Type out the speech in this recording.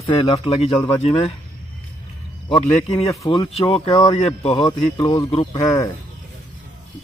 से लेफ्ट लगी जल्दबाजी में, और लेकिन ये फुल चोक है और ये बहुत ही क्लोज ग्रुप है।